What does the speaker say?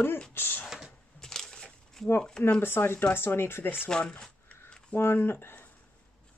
What number sided dice do I need for this one? 1,